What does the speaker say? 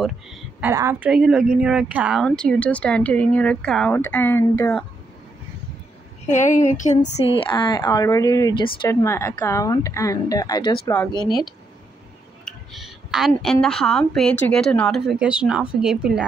And after you log in your account, you just enter in your account, and here you can see I already registered my account, and I just log in it. And in the home page you get a notification of Gappy.